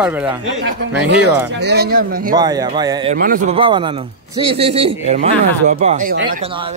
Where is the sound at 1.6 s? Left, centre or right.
Right.